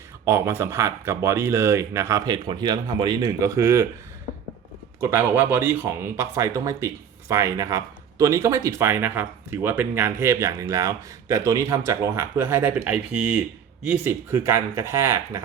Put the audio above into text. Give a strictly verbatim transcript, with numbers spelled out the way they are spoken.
ออกมาสัมผัสกับ body เลยนะครับเหตุผลที่เราต้องทำ body หนึ่งก็คือ กฎหมายบอกว่า body ของปลั๊กไฟต้องไม่ติดไฟนะครับ ตัวนี้ก็ไม่ติดไฟนะครับ ถือว่าเป็นงานเทพอย่างหนึ่งแล้ว แต่ตัวนี้ทำจากโลหะเพื่อให้ได้เป็น IP ยี่สิบ คือการกระแทกนะครับ